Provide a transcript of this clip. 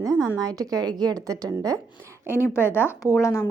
നന്നായിട്ട് കഴുകിയെടുത്തിട്ടുണ്ട്. ഇനിയിപ്പോൾ ഇതാ പൂള.